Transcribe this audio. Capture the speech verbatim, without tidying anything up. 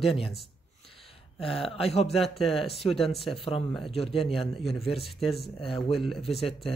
Jordanians. Uh, I hope that uh, students from Jordanian universities uh, will visit.